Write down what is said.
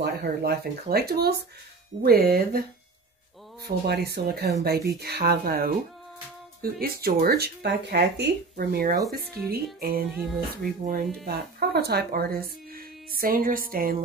Her Life in Collectibles with full body silicone baby Kylo, who is George by Kathy Romero Viscuti, and he was reborn by prototype artist Sandra Stanley.